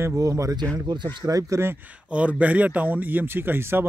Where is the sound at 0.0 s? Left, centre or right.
Right.